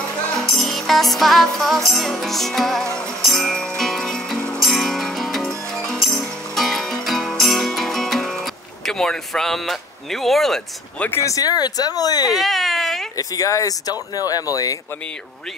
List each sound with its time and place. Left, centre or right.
0.5 s music: centre
8.8 s speech: centre
11.1 s speech: left
12.4 s baby cry: centre
13.2 s speech: left